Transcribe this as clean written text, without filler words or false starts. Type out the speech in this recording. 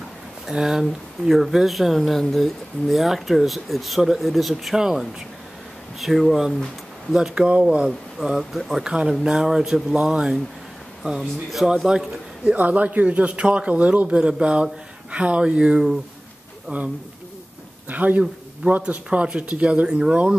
And your vision and the actors, it is a challenge to let go of a kind of narrative line. So I'd like you to just talk a little bit about how you brought this project together in your own.